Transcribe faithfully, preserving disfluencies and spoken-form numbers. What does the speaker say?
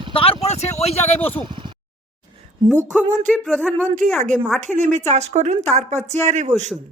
তারপরে সে ওই জায়গায় বসুক। মুখ্যমন্ত্রী, প্রধানমন্ত্রী আগে মাঠে নেমে চাষ করুন, তারপর চেয়ারে বসুন।